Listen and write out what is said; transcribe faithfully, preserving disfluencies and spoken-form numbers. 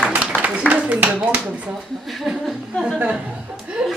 Aussi, j'ai fait une demande comme ça.